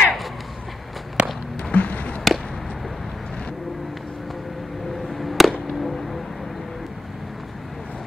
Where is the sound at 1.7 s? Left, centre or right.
Left.